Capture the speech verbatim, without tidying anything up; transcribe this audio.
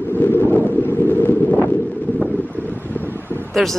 There's a